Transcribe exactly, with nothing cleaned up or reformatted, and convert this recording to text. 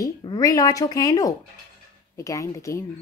Relight your candle. The game begins.